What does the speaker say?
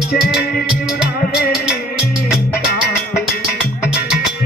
चैन चुरावेली।